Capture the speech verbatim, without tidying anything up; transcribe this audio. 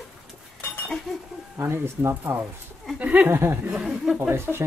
Money is not ours. For exchange.